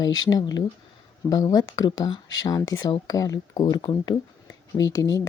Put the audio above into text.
వైష్ణవులు భగవత్కృప, శాంతి సౌఖ్యాలు కోరుకుంటూ వీటిని.